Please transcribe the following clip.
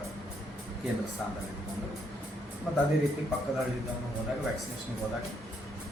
ಕೇಂದ್ರ ಸ್ಥಾನದಲ್ಲಿ ಇಟ್ಕೊಂಡು, ಮತ್ತು ಅದೇ ರೀತಿ ಪಕ್ಕದ ಹಳ್ಳಿದನ್ನು ಹೋದಾಗ, ವ್ಯಾಕ್ಸಿನೇಷನ್ಗೆ ಹೋದಾಗ.